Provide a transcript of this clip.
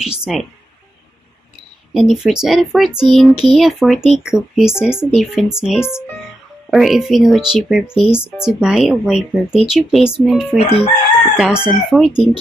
Side. And if for 2014 Kia Forte Koup uses a different size, or if you know a cheaper place to buy a wiper blade replacement for the 2014